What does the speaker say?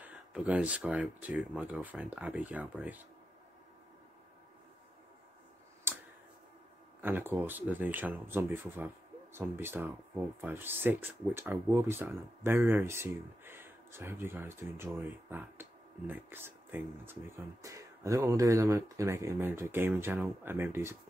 But go and subscribe to my girlfriend Abby Galbraith. And of course, the new channel, Zombie Star 456, which I will be starting up very, very soon. So I hope you guys do enjoy that next thing that's going to come. I think what I'm going to do is I'm going to make it into a gaming channel and maybe do